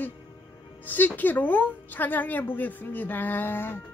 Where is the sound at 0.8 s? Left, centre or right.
Left.